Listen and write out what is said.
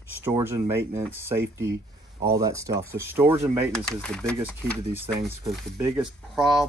Storage and maintenance, safety, all that stuff. So storage and maintenance is the biggest key to these things, because the biggest problem.